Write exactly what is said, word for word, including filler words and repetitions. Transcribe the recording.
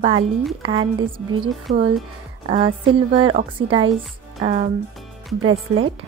Bali and this beautiful uh, silver oxidized um, bracelet.